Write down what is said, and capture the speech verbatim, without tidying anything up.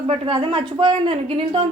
పెట్టుకు అదే మర్చిపోయాను నేను గిన్నెలతో.